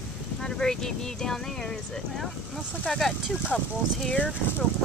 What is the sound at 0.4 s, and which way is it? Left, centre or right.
Speech, centre.